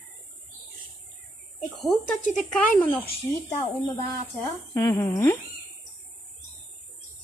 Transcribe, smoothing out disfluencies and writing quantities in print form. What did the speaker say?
Ik hoop dat je de kaiman nog ziet daar onder water.